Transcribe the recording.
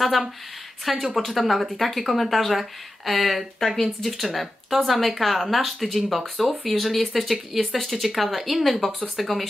Z chęcią poczytam nawet i takie komentarze. Tak więc dziewczyny, to zamyka nasz tydzień boksów. Jeżeli jesteście ciekawe innych boksów z tego miesiąca,